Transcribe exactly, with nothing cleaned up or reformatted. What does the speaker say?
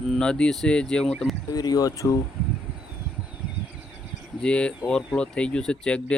નદી છે જે હું તમને આવી રહ્યો છું, જે ઓવરફ્લો થઈ ગયું છે ચેકડેમ.